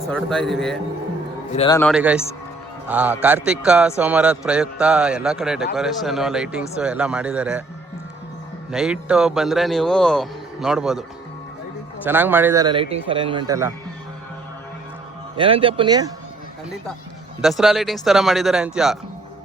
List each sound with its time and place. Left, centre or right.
0.1 s a man's voice: centre
1.5 s a man's voice: centre
1.8 s a man's voice: centre
8.7 s a man's voice: centre
12.0 s speech: centre
15.4 s speech: right
17.4 s a man's voice: centre